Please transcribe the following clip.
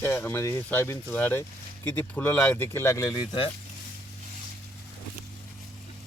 म्हणजे हे सोयाबीनचं झाड आहे, किती फुलं देखील लागलेली इथं.